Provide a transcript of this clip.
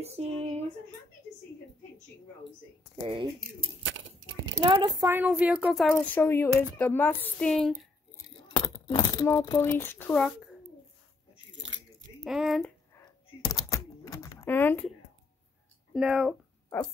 See. Okay. Now the final vehicles I will show you is the Mustang, the small police truck, and now a